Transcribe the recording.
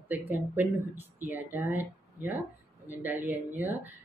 Katakan penuh istiadat, ya, pengendaliannya.